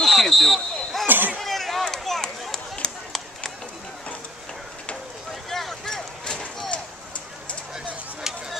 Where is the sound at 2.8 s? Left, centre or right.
Centre.